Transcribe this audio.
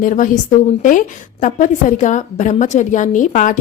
నిర్వహిస్తూ ఉంటే తప్పనిసరిగా బ్రహ్మచర్యాన్ని.